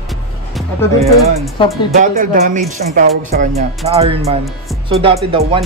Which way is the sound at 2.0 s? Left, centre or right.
Right.